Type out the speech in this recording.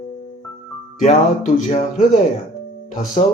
त्या तुझ्या हृदयात ठसव.